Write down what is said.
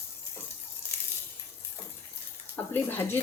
आपली भाजी.